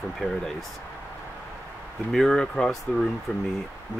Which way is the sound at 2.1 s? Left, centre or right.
Centre.